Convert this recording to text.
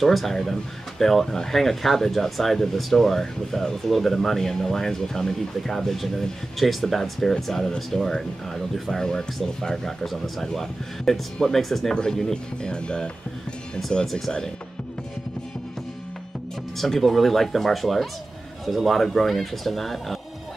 Stores hire them, they'll hang a cabbage outside of the store with a little bit of money, and the lions will come and eat the cabbage and then chase the bad spirits out of the store. And they'll do fireworks, little firecrackers on the sidewalk. It's what makes this neighborhood unique, and so that's exciting. Some people really like the martial arts. There's a lot of growing interest in that.